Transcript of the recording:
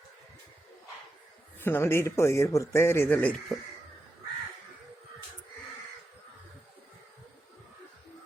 നമ്മുടെ ഇരിപ്പ് ഒരു പ്രത്യേക രീതിയിലുള്ള ഇരിപ്പ്.